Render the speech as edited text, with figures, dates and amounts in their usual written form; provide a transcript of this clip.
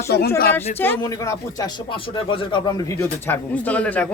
তখন তো আপনি তো মনে করেন আপু 400-500 টাকা গজের কাপড় আমরা ভিডিওতে ছাড়বো, বুঝতে পারলেন? এখন।